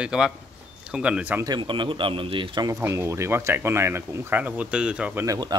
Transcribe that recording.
Các bác không cần phải sắm thêm một con máy hút ẩm làm gì, trong cái phòng ngủ thì các bác chạy con này là cũng khá là vô tư cho vấn đề hút ẩm.